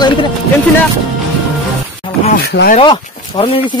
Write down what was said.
MC না। লাই র, গরম হয়ে গেছে।